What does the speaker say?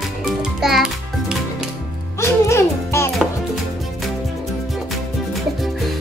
Suka. Nempel.